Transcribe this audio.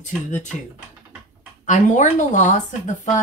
To the tube. I mourn the loss of the fun.